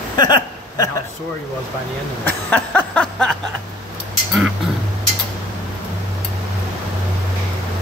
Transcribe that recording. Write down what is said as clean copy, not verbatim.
And how sore he was by the end of it.